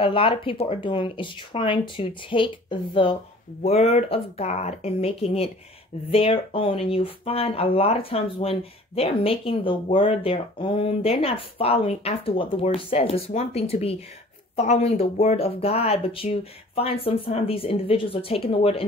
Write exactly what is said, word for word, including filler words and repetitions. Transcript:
A lot of people are doing is trying to take the word of God and making it their own. And you find a lot of times when they're making the word their own, they're not following after what the word says. It's one thing to be following the word of God, but you find sometimes these individuals are taking the word and